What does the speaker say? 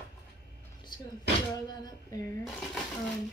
Just gonna throw that up there.